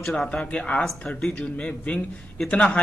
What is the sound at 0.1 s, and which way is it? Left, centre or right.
A man's voice, centre.